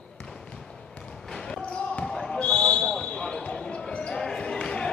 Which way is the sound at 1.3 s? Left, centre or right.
Centre.